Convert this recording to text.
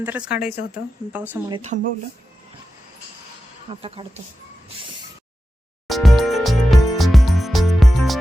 नंतरच काढायचं होतं, पण पावसामुळे थांबवलं, आता काढतो.